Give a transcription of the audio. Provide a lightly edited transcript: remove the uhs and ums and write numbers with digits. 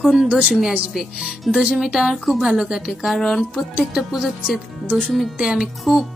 এখন দশমী আসবে। দশমীটা আমার খুব ভালো কাটে, কারণ প্রত্যেকটা পুজোর চেয়ে দশমীতে আমি খুব